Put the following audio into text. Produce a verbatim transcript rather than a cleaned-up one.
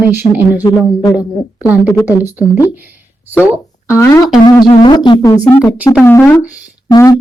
ఎనర్జీలో ఉండడము లాంటిది తెలుస్తుంది. సో ఆ ఎనర్జీలో ఈ పర్సన్ ఖచ్చితంగా మీ.